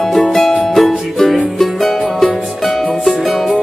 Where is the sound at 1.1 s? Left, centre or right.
Centre.